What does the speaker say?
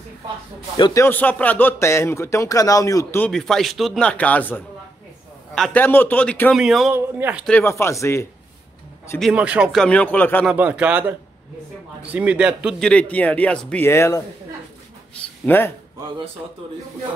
Eu tenho um soprador térmico, eu tenho um canal no YouTube, faz tudo na casa. Até motor de caminhão eu me atrevo a fazer. Se desmanchar o caminhão, colocar na bancada. Se me der tudo direitinho ali, as bielas, né? Agora só autorizo.